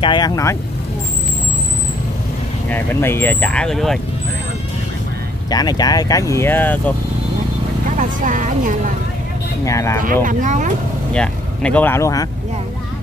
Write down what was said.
Cay ăn không nổi. Này bánh mì chả cô chú ơi. Chả này chả cá gì á cô? Cá ba sa ở nhà làm. Nhà làm luôn. Làm ngon lắm. Dạ. Này cô làm luôn hả? Dạ.